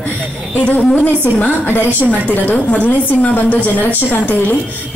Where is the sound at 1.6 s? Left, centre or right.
Left.